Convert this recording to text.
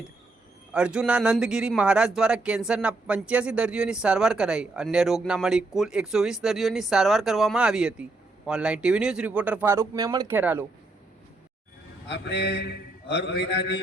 અર્જુનાનંદગીરી મહારાજ દ્વારા કેન્સરના 85 દર્દીઓની સારવાર કરાઈ. અન્ય રોગના મળી કુલ 120 દર્દીઓની સારવાર કરવામાં આવી હતી. Online TV news reporter Farooq Memon, Kheralu. આપણે હર મહિનાની.